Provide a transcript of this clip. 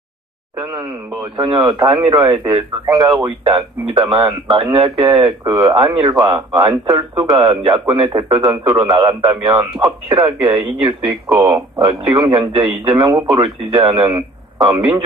저는 뭐 전혀 단일화에 대해서 생각하고 있지 않습니다만 만약에 그 안일화, 안철수가 야권의 대표 선수로 나간다면 확실하게 이길 수 있고 지금 현재 이재명 후보를 지지하는 민주.